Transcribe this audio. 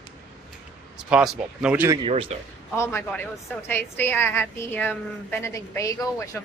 It's possible. No, what do you think of yours, though? Oh my god, it was so tasty. I had the Benedict bagel, which